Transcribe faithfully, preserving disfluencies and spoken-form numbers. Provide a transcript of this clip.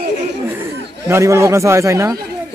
नरिवल बोक्न सकेको छैन।